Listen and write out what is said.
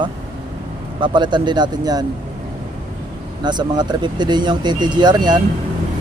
Papalitan din natin yan. Nasa mga 350 din yung TTGR niyan.